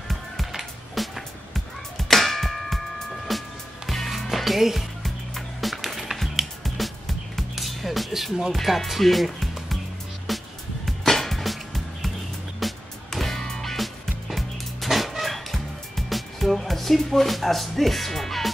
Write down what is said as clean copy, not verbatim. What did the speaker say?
Okay, have a small cut here. So as simple as this one.